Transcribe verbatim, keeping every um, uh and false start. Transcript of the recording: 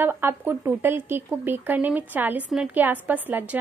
अब आपको total cake को बेक करने में चालीस मिनट के आसपास लग जाए।